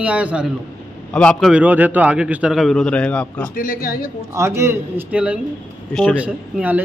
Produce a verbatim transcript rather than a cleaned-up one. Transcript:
आए सारे लोग। अब आपका विरोध है तो आगे किस तरह का विरोध रहेगा आपका? स्टे लेके आएंगे कोर्ट। आगे स्टे लेंगे कोर्ट से, न्यायालय।